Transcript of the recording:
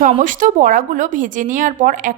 সমস্ত বড়াগুলো ভেজে নেওয়ার পর।